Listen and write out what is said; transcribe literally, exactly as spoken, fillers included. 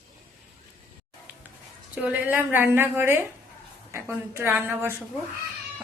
চলে এলাম রান্নাঘরে, এখন একটু রান্না বসাবো।